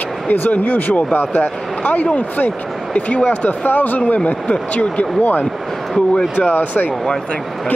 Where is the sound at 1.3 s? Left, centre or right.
Left.